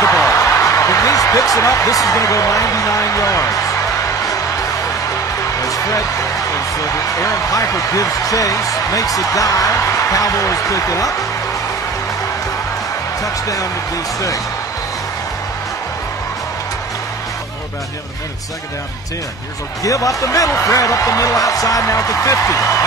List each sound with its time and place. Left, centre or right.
0.0 s a sound: left
7.2 s speech: left
13.2 s speech: left
19.8 s speech: left